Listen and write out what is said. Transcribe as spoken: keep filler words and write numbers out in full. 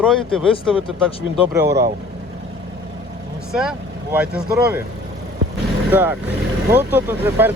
Настроїти, виставити так, щоб він добре орав. Ну все, бувайте здорові! Так, ну то, то тепер.